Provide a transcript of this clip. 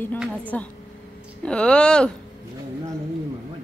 Nó là sao? Ừ.